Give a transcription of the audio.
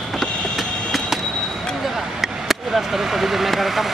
রাস্তার উপর।